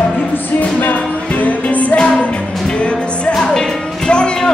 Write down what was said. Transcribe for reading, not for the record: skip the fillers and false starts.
You seen my baby Sally, baby Sally? Talking.